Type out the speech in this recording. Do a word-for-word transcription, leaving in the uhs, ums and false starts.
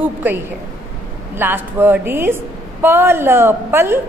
डूब गई है। Last word is प ल पल।